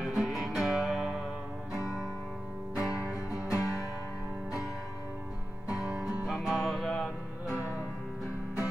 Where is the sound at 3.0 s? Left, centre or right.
Left.